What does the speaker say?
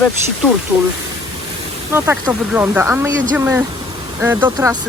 We wsi Turtul. No tak to wygląda, a my jedziemy do trasy.